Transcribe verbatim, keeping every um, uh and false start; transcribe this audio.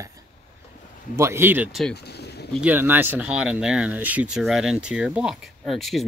But heated too. You get it nice and hot in there and it shoots it right into your block. Or excuse me.